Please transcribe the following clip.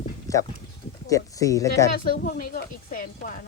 กับ74แล้วกัน แต่ถ้าซื้อพวกนี้ก็อีกแสนกว่า